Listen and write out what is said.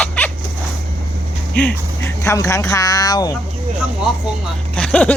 ถ้ำค้างคาว ถ้ำหงอคงเหรอ